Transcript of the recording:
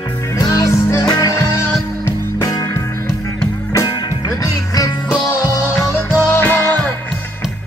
I stand beneath the falling arch.